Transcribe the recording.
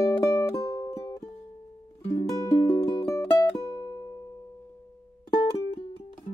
(no speech)